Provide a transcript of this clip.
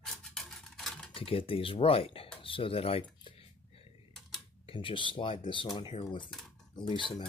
to get these right so that I can just slide this on here with the least amount.